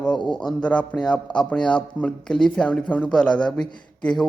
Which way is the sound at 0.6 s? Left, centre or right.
Centre.